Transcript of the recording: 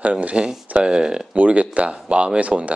사람들이 잘 모르겠다, 마음에서 온다.